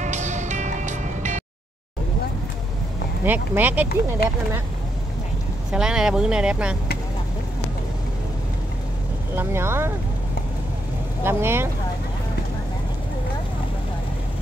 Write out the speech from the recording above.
Mẹ cái chiếc này đẹp nè mẹ. Xà lan này bự này đẹp nè. Làm nhỏ, làm ngang.